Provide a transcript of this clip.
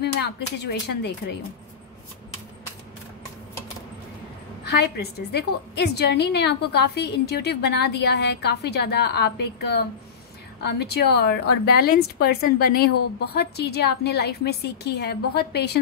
में मैं आपकी सिचुएशन देख रही हूँ। हाई प्रिस्टेस, देखो इस जर्नी ने आपको काफ़ी इंट्यूटिव बना दिया है, काफ़ी ज़्यादा आप एक मैच्योर और बैलेंस्ड पर्सन बने हो। बहुत चीज़ें आपने लाइफ में सीखी है, बहुत पेशेंस।